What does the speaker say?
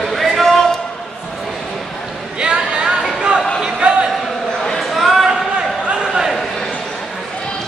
Yeah, keep going, keep going.